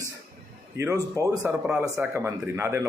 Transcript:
ఈరోజు పౌర సరఫరాల శాఖ మంత్రి నాదెండ్ల.